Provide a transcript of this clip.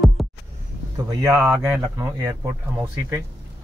तो भैया आ गए लखनऊ एयरपोर्ट अमौसी पे।